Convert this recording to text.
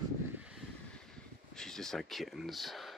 She's just had kittens.